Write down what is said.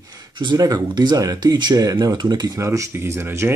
Što se nekakvog dizajna tiče, nema tu nekih naročitih iznenađenja.